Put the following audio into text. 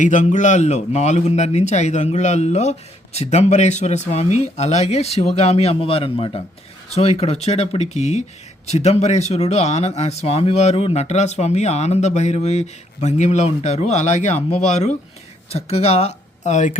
5 అంగుళాల్లో, 4.5 నుంచి 5 అంగుళాల్లో చిదంబరేశ్వర స్వామి, అలాగే శివగామి అమ్మవారు అనమాట. సో ఇక్కడ వచ్చేటప్పటికి చిదంబరేశ్వరుడు స్వామివారు నటరాజ స్వామి ఆనంద భైరవి భంగిమలో ఉంటారు. అలాగే అమ్మవారు చక్కగా ఇక్కడ.